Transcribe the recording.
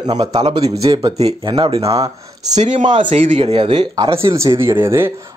நம்ம தளபதி விஜய் பற்றி என்ன அப்படின்னா, சினிமா செய்தி கிடையாது, அரசியல் செய்தி கிடையாது.